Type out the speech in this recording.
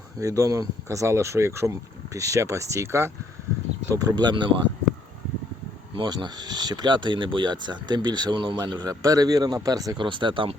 Відомим казали, що якщо підщепа стійка, то проблем нема. Можна щепляти і не боятися. Тим більше воно в мене вже перевірено, персик росте там.